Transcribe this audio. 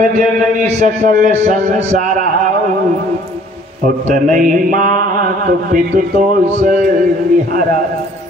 जननी सकल संसारा, और तनई मात पितु तोष निहारा।